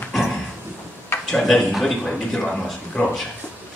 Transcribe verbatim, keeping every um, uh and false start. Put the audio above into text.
Cioè la lingua di quelli che lo hanno messo in croce.